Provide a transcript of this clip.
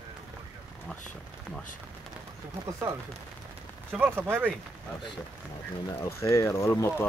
ما شاء الله ما شاء الله. شوف خط السالم، شوف الخط ما يبين. ما شاء الله، الخير والمطر.